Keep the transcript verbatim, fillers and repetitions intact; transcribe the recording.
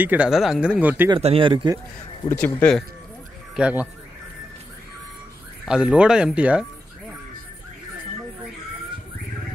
Tea கடை, அதாவது அங்கேருந்து இங்கே ஒரு டீ கடை தனியாக இருக்குது. குடிச்சுப்புட்டு கேட்கலாம். அது லோடா எம்டியா?